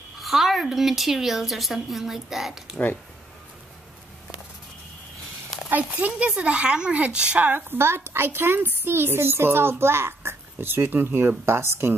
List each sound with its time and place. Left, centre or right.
0.2 s a woman's voice: centre
5.7 s speech: right
7.7 s a woman's voice: right